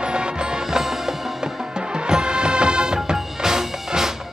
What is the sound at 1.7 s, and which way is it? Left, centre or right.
Music, right.